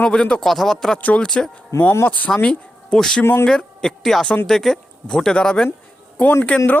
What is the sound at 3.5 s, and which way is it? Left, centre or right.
A woman's voice, centre.